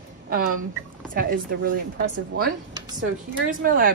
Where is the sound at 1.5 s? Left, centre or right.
Right.